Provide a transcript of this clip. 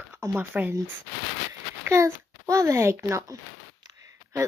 on my friends. Because why the heck not?